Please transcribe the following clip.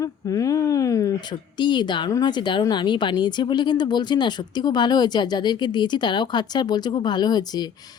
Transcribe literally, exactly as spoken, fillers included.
হুম, সত্যি দারুণ হয়েছে, দারুণ। আমি বানিয়েছি বলে কিন্তু বলছি না, সত্যি খুব ভালো হয়েছে। আর যাদেরকে দিয়েছি তারাও খাচ্ছে আর বলছে খুব ভালো হয়েছে।